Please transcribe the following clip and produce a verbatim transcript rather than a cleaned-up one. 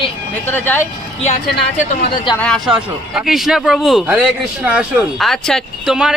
ভেতরে যাই, কি আছে না আছে তোমাদের জানাই। আসো আসো। কৃষ্ণ প্রভু। হরে কৃষ্ণ, আসুন। আচ্ছা, তোমার।